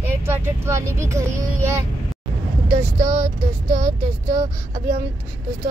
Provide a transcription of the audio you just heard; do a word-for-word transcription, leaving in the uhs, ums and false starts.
एक टॉयलेट वाली भी खड़ी हुई है। दोस्तों दोस्तों दोस्तों अभी हम दोस्तों।